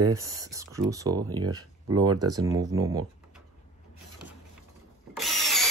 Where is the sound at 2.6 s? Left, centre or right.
Right.